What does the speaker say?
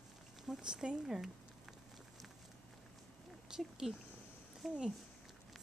What's there? Chicky. Hey.